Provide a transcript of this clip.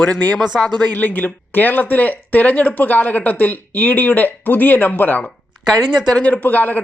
ഒരു നിയമസാധുതയില്ലെങ്കിലും കേരളത്തിലെ തെരഞ്ഞെടുപ്പ് കാലഘട്ടത്തിൽ ഇഡിയുടെ പുതിയ നമ്പറാണ്. കഴിഞ്ഞ തെരഞ്ഞെടുപ്പ് കാലഘട്ടത്തിൽ.